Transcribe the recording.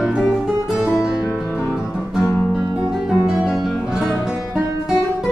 (no speech)